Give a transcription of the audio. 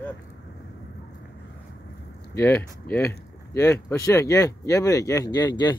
Gel, gel, gel. Paşa gel, gel buraya, gel, gel, gel.